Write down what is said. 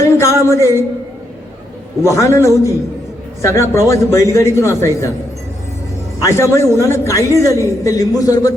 काळामध्ये वाहनं नव्हती, सगळा प्रवास बैलगाडीतून असायचा. अशामुळे उन्हानं कायली झाली तर लिंबू सरबत.